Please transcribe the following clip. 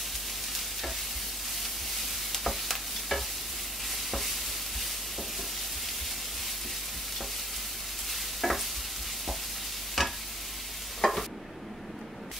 (no speech)